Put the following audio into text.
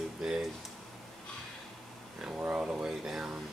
Big, and we're all the way down.